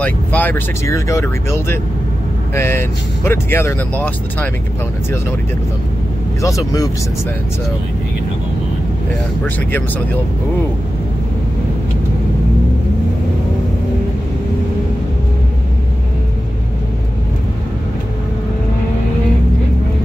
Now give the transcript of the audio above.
Like 5 or 6 years ago to rebuild it and put it together, and then lost the timing components. He doesn't know what he did with them. He's also moved since then, so. He can have all mine. Yeah, we're just gonna give him some of the old. Ooh.